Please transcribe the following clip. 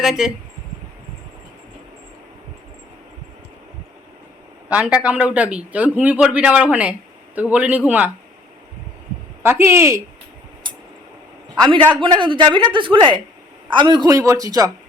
গেছে। কানটা কামড়া উঠাবি যখন ঘুমিয়ে পড়বি না আবার ওখানে, তোকে বলিনি ঘুমা। পাখি আমি রাখবো না কিন্তু, যাবি না তো স্কুলে? আমি ঘুমিয়ে পড়ছি, চ।